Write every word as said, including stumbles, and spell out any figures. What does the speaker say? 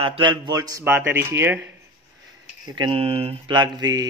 twelve volts battery here. You can plug the